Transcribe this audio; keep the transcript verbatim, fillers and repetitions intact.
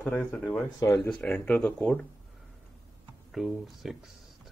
Authorize the device, so I'll just enter the code two six.